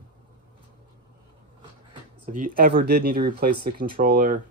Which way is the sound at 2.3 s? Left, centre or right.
Right.